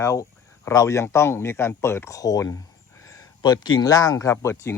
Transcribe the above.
เรายังต้องมีการเปิดโคน เปิดกิ่งล่างครับ เปิดกิ่ง